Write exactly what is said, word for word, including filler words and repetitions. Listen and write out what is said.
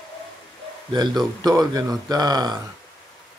del doctor que nos está.